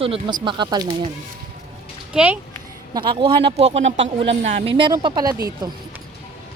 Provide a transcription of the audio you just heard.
Sunod, mas makapal na yan. Okay? Nakakuha na po ako ng pang-ulam namin. Meron pa pala dito.